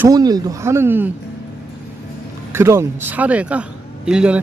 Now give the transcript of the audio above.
좋은 일도 하는 그런 사례가 1년에.